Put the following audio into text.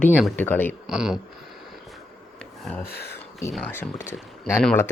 ഞാൻ വിട്ട് കളയും. വന്നു ഈ നാശം പിടിച്ചത്. ഞാനും വെള്ളത്തിൽ.